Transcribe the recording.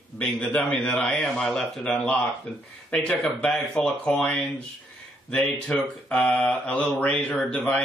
Being the dummy that I am, I left it unlocked. And they took a bag full of coins. They took a little razor device.